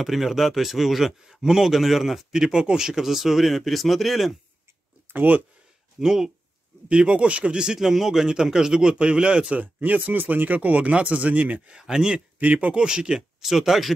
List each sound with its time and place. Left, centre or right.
0.0 s a man's voice: centre
5.1 s speech: right
5.9 s speech: centre
6.9 s speech: right
7.8 s speech: centre
9.6 s speech: right
11.8 s speech: centre
12.4 s speech: right
12.7 s speech: centre
13.5 s a man's voice: centre